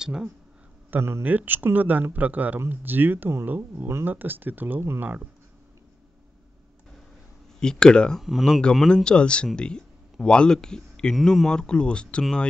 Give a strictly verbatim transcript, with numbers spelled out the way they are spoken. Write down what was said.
తను నేర్చుకున్న దాని ప్రకారం జీవితంలో ఉన్నత స్థితిలో ఉన్నాడు. ఇక్కడ మనం గమనించాల్సింది వాళ్ళకి ఎన్ని మార్కులు వస్తున్నాయి.